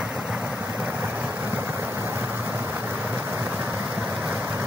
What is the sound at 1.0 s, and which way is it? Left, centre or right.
Vehicle, right.